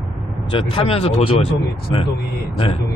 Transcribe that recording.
저 타면서 더 좋아지고. 진동이.